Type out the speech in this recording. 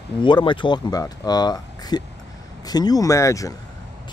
What am I talking about? Can you imagine?